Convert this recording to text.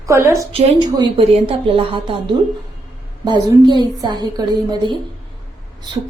Colour change होईपर्यंत आपल्याला हा तांदूळ भाजून घ्यायचा आहे कढईमध्ये. सुका.